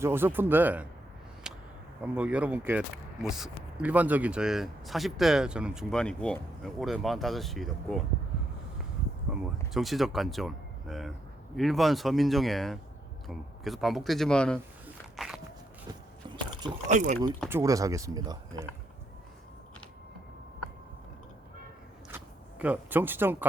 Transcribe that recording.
좀 어설픈데 뭐 여러분께 뭐 일반적인 저의 40대 저는 중반이고 올해 45이 됐고 뭐 정치적 관점, 예, 일반 서민정에 계속 반복되지만은 자, 쭉, 아이고 아이고 쪼그려서 하겠습니다. 예. 그러니까 정치적.